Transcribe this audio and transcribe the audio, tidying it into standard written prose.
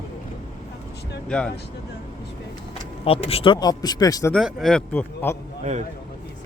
64 Yani. Başladı. 65. 64 65'te de evet bu. Evet.